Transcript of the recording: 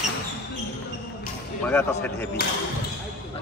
Magatas head heavy.